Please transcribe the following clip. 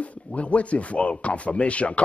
We're waiting for confirmation.